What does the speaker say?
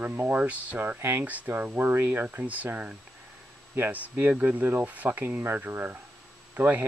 Remorse or angst or worry or concern. Yes, be a good little fucking murderer. Go ahead.